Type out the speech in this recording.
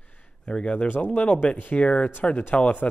There we go. There's a little bit here. It's hard to tell if